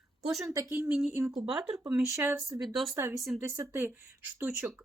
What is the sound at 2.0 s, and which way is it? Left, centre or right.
Speech, right.